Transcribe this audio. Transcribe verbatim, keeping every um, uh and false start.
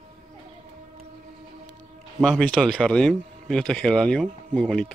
Más vista del jardín. Mira este geranio, muy bonito.